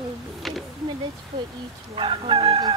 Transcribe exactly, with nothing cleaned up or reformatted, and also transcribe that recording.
Six minutes for each one.